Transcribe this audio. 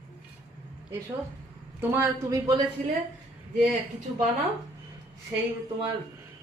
এসো, তুমি বলেছিলে যে কিছু বানাও, সেই তোমার।